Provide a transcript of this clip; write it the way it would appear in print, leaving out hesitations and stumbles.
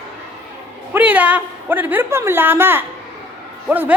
புரியுதா? உனக்கு விருப்பம் இல்லாமல் உனக்கு.